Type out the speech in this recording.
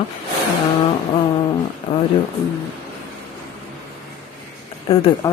ഒരു ഇത്.